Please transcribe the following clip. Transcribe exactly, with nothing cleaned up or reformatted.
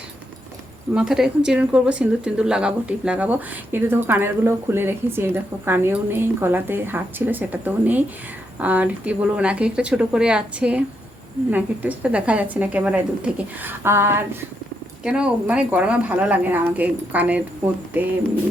মাথাটা এখন চিরুন করবো, সিঁদুর টিন্দুর লাগাবো, টিপ লাগাবো। কিন্তু দেখো কানেরগুলো খুলে রেখেছি, এই দেখো কানেও নেই, গলাতে হাত ছিল সেটাতেও নেই। আর কি বলবো, নাকে একটা ছোটো করে আছে, নাকেরটা সেটা দেখা যাচ্ছে না ক্যামেরায় দূর থেকে। আর কেন মানে গরমে ভালো লাগে না আমাকে কানের পরতে।